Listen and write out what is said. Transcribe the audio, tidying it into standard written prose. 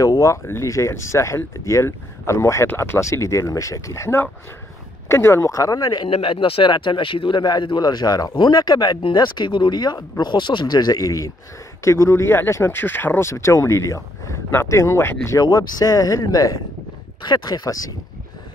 هو اللي جاي على الساحل ديال المحيط الأطلسي اللي داير المشاكل. حنا كنديروا المقارنة لأن ما عندنا صراع حتى مع شي دولة، ما عدا دول الجاره. هناك بعض الناس كيقولوا لي، بالخصوص الجزائريين، كيقولوا لي علاش ما نمشيوش تحرروا سبته ومليليه؟ نعطيهم واحد الجواب ساهل ماهل، très très facile.